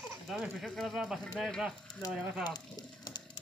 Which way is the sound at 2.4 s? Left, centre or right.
Left.